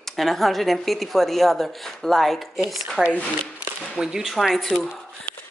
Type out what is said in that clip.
and 150 for the other. Like, it's crazy when you trying to